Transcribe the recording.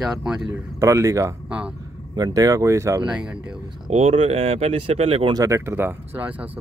4-5 litre. Trolley का? हाँ। घंटे का कोई हिसाब नहीं? घंटे के हिसाब। और पहले, इससे पहले कौन सा ट्रैक्टर था? स्वराज 700।